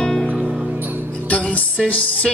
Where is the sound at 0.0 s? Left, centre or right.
Centre.